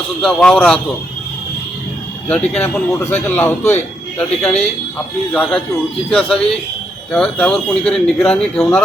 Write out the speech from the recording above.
सुद्धा वाव राहतो. ज्या ठिकाणी आपण मोटरसायकल लावतोय त्या ठिकाणी आपली जागाची ओळखीची असावी, त्यावर कोणीतरी निगराणी ठेवणार.